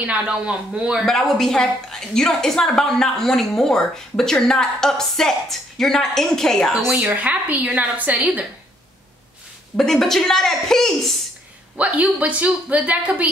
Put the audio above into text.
I don't want more. But I would be happy. You don't. It's not about not wanting more, but you're not upset. You're not in chaos. But when you're happy, you're not upset either. But you're not at peace. But that could be.